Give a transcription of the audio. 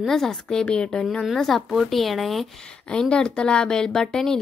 ഒന്ന് സബ്സ്ക്രൈബ് ചെയ്യട്ടോ, എന്നെ ഒന്ന് സപ്പോർട്ട് ചെയ്യണേ. അതിന്റെ അടുത്തുള്ള ആ ബെൽ ബട്ടൺ.